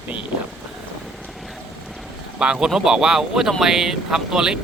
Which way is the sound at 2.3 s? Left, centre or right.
Centre.